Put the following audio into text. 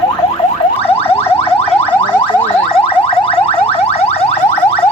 (no speech)